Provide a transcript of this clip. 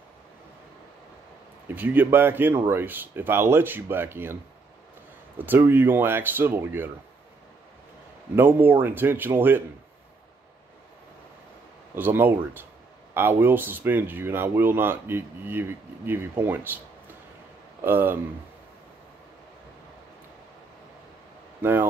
If you get back in the race, if I let you back in, the two of you gonna act civil together. No more intentional hitting. Because I'm over it. I will suspend you, and I will not give you points. Now,